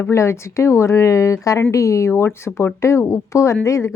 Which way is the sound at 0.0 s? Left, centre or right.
Left.